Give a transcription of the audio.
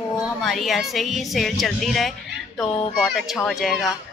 वो हमारी ऐसे ही सेल चलती रहे तो बहुत अच्छा हो जाएगा।